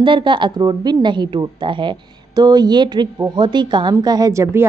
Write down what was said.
अंदर का अखरोट भी नहीं टूटता है। तो ये ट्रिक बहुत ही काम का है। जब भी।